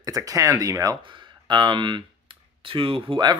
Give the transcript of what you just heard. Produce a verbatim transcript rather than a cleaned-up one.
It's a canned email um, to whoever.